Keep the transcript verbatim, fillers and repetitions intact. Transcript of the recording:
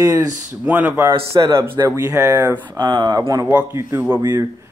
Is one of our setups that we have. Uh, I want to walk you through what we're